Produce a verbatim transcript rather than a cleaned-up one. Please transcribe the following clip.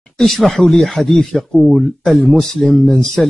اشرحوا لي حديث يقول: المسلم من سلم.